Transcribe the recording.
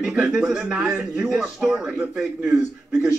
Because this is not you are part of the fake news because.